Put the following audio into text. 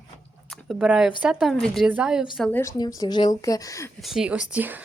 Вибираю все там, відрізаю все лишнє, всі жилки, всі ось ці.